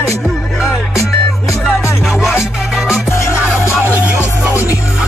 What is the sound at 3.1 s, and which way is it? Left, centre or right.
Music, left.